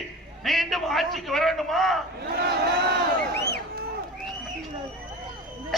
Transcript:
மீண்டும் ஆட்சிக்கு வர வேண்டுமா?